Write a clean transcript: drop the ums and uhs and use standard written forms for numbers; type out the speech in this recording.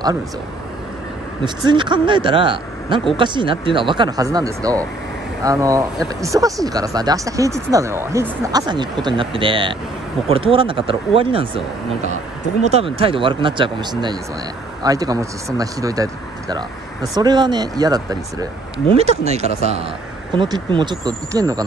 あるんですよ。で、普通に考えたら、なんかおかしいなっていうのはわかるはずなんですけど、やっぱ忙しいからさ、で、明日平日なのよ。平日の朝に行くことになってて、もうこれ通らなかったら終わりなんですよ。なんか、僕も多分態度悪くなっちゃうかもしんないですよね。相手がもしそんなひどい態度ってきたら。それがね、嫌だったりする。揉めたくないからさ、この切符もちょっといけんのかな。